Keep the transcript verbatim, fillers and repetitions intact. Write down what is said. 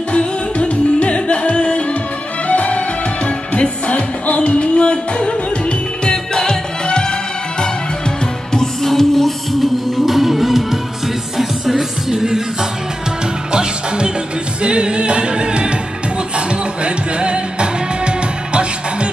Ne ben, ne sen anladın ne ben. Usul usul, sessiz sessiz, aşktır bizi mutlu eden, aşktır.